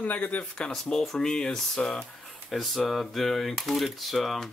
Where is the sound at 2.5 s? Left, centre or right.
Centre.